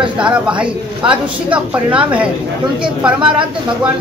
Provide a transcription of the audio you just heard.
धारा बहाई, आज उसी का परिणाम है कि उनके परमाराध्य भगवान।